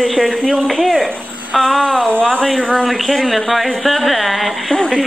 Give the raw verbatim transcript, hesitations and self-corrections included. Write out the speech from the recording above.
Share because you don't care. Oh, well, I thought you were only kidding. That's why I said that. No,